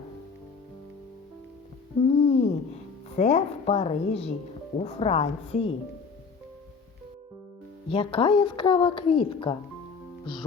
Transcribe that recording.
Ні, це в Парижі, у Франції. Яка яскрава квітка?